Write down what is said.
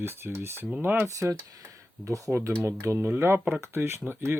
218. Доходимо до нуля практично і